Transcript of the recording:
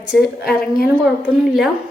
ഇറങ്ങിയാലും കുഴപ്പമൊന്നുമില്ല.